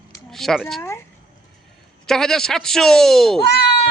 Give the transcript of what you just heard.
4700।